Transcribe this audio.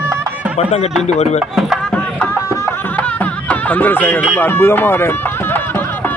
பட்டம் கட்டிட்டு வருவார். சந்திரசேகர் ரொம்ப அற்புதமாக வர்றார்.